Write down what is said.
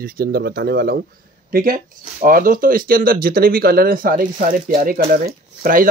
इसके अंदर बताने वाला हूँ, ठीक है। और दोस्तों इसके अंदर जितने भी कलर हैं सारे के सारे प्यारे कलर हैं। प्राइस।